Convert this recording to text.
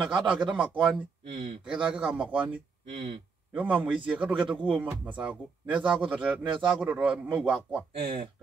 Kata keta makwani. Kaketha ke ka makwani. Nĩo mamwĩisye, katũkete kuuma Masaku. Nesa kũthota mau wakwa.